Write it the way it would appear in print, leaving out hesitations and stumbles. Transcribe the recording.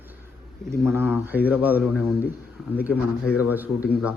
ఇది మన హైదరాబాద్లోనే ఉంది. అందుకే మన హైదరాబాద్ షూటింగ్.